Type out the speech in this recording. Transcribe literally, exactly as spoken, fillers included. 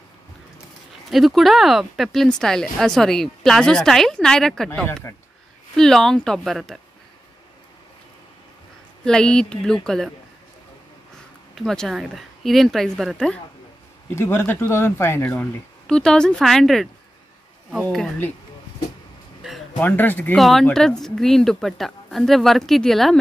ಇದು ಕೂಡ peplum style, sorry, palazzo style, Naira cut top. Cut. Full long top ಬರುತ್ತೆ. Light blue colour ತುಂಬ ಚೆನ್ನಾಗಿದೆ. ಇದೇನು ಪ್ರೈಸ್ ಬರುತ್ತೆ? ಇದು ಬರುತ್ತೆ two thousand five hundred only. Two thousand five hundred, okay. Only contrast green. Contrast green dupatta, ಅಂದರೆ work ಇದೆಯಲ್ಲ.